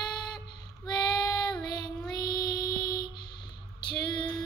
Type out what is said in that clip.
Willingly to.